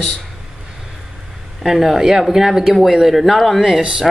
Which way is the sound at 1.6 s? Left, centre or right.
Centre.